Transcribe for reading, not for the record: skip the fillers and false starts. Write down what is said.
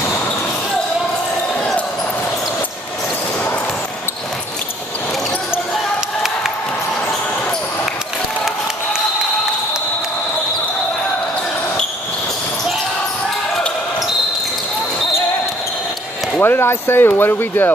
What did I say and what did we do?